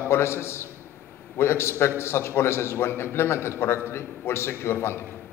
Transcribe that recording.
Policies. We expect such policies, when implemented correctly, will secure funding.